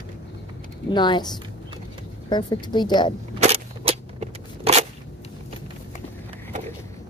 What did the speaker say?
Nice. Perfectly dead.